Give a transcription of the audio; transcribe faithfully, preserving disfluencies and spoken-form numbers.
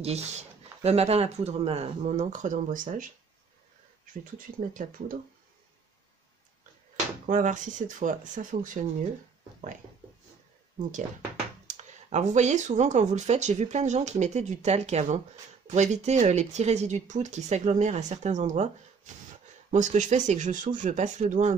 Euh, ma, pas ma poudre, ma, mon encre d'embossage. Je vais tout de suite mettre la poudre. On va voir si cette fois ça fonctionne mieux. Ouais, nickel. Alors vous voyez, souvent quand vous le faites, j'ai vu plein de gens qui mettaient du talc avant pour éviter euh, les petits résidus de poudre qui s'agglomèrent à certains endroits. Moi, ce que je fais, c'est que je souffle, je passe le doigt un